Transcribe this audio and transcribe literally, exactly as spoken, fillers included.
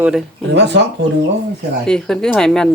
เด้ หรือว่าสองตัวหนึ่งโอ้ยเสียดาย ที่เพิ่นคือให้แม่น